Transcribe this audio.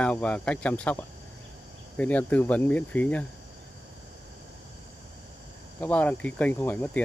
Và cách chăm sóc ạ. Bên em tư vấn miễn phí nhá. Các bác đăng ký kênh không phải mất tiền.